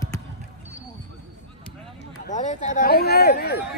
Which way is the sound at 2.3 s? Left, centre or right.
Left.